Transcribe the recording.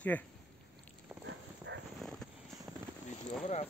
Gel. Video var.